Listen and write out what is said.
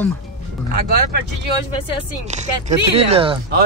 Agora, a partir de hoje, vai ser assim. Quer trilha? Trilha?